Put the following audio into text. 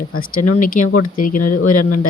First തന്നെ ഉണ്ണിക്ക് ഞാൻ കൊടുത്തിരിക്കുന്ന ഒരെണ്ണം.